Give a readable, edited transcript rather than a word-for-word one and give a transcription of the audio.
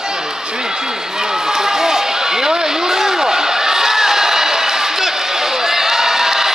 Ничего не изменилось. Не урони его!